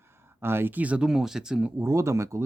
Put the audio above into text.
Який задумувався цими уродами, коли.